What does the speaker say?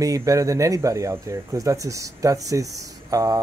Me better than anybody out there, because that's his.